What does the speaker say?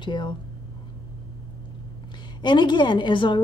Tail. And again, as I